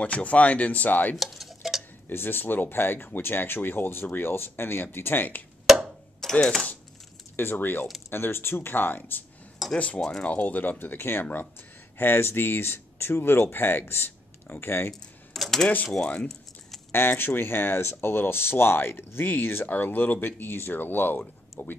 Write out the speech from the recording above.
What you'll find inside is this little peg, which actually holds the reels and the empty tank. This is a reel, and there's two kinds. This one, and I'll hold it up to the camera, has these two little pegs, okay? This one actually has a little slide. These are a little bit easier to load, but we